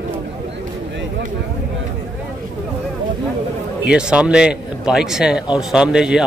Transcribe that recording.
ये सामने बाइक्स हैं और सामने ये।